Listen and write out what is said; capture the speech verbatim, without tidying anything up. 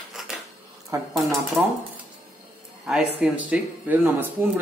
Cut பண்ண அப்புறம் ice cream stick வெறும் நம்ம ஸ்பூன் கூட.